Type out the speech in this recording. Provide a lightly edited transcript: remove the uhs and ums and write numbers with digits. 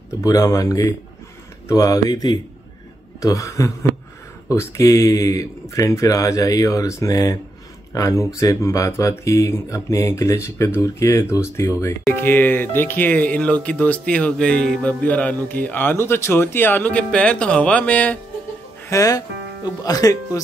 तो बुरा मान गई, तो आ गई थी। तो उसकी फ्रेंड फिर आज आई और उसने आनू से बात बात की, अपने गिले शिकवे दूर किए, दोस्ती हो गई। देखिए देखिए इन लोगों की दोस्ती हो गई बब्बी और आनू की। आनू तो छोटी, आनू के पैर तो हवा में है।